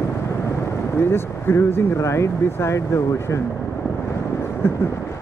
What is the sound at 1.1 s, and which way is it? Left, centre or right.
Speech, left.